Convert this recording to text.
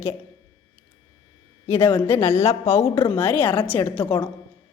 இதை வந்து நல்லா பவுட்ரு மாதிரி அரைச்சி எடுத்துக்கணும்.